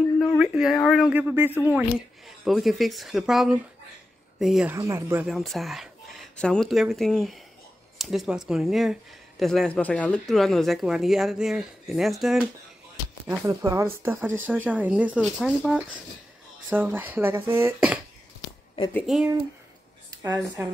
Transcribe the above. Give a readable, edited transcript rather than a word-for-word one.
No, I already don't give a bitch a warning, but we can fix the problem. Then yeah, I'm out of breath. I'm tired. So I went through everything. This box going in there. This last box I gotta look through. I know exactly what I need out of there. Then that's done. And I'm gonna put all the stuff I just showed y'all in this little tiny box. So like I said, at the end, I just have